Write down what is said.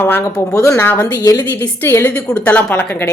வாங்க போகும்போதும் நான் வந்து லிஸ்ட்டு எழுதி கொடுத்தெல்லாம் பழக்கம் கிடையாது.